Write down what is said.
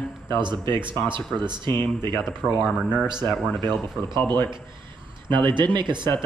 That was the big sponsor for this team. They got the Pro Armor Nerfs that weren't available for the public. Now they did make a set.